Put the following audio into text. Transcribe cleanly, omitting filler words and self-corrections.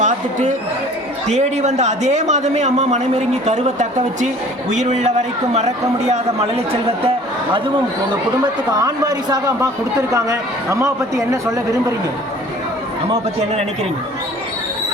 பார்த்துட்டு தேடி வந்த அதே மாதமே அம்மா மனமிறங்கி கருவை தக்க வச்சு உயிர் உள்ள வரைக்கும் மறக்க முடியாத மழலை செல்வத்தை, அதுவும் உங்கள் குடும்பத்துக்கு ஆண் வாரிசாக அம்மா கொடுத்துருக்காங்க. அம்மாவை பற்றி என்ன சொல்ல விரும்புறீங்க? அம்மாவை பற்றி என்ன நினைக்கிறீங்க?